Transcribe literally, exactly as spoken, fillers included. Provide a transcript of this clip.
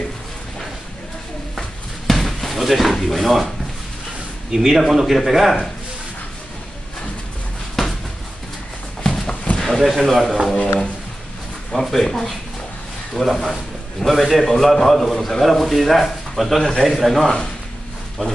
No te encima, Ainhoa. Y mira cuando quiere pegar. No te dejes lo alto, Juanpe. Sube las manos. Y muévete para un lado y para otro. Cuando se ve la oportunidad, pues entonces se entra, Ainhoa. Cuando